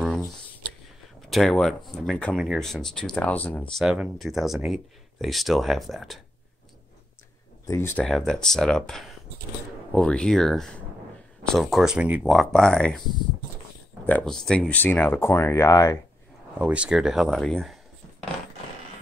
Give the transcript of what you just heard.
Room. But tell you what, I've been coming here since 2007, 2008. They still have that. They used to have that set up over here. So, of course, when you'd walk by, that was the thing you seen out of the corner of your eye. Always scared the hell out of you.